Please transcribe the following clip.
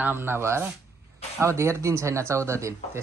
काम नभएर अब धेरै दिन छैन, 14 दिन।